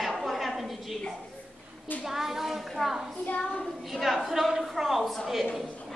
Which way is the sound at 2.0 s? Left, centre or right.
Centre.